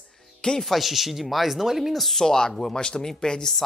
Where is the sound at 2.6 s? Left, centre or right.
Left.